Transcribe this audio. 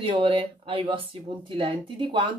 Ai vostri punti lenti di quanto.